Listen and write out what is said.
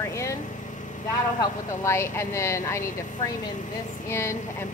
In. That'll help with the light, and then I need to frame in this end and